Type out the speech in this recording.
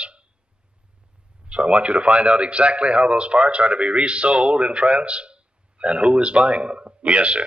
So I want you to find out exactly how those parts are to be resold in France and who is buying them. Yes, sir.